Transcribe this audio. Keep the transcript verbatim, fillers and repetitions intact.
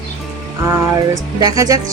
আর দেখা যাক।